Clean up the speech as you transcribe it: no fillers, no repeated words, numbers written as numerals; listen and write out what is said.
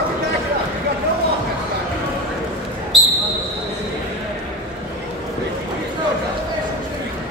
Back it up. You got no offense back.